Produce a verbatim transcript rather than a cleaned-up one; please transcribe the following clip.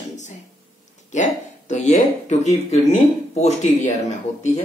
है, ठीक है। तो ये क्योंकि किडनी पोस्टीरियर में होती है।